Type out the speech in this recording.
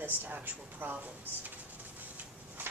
To actual problems.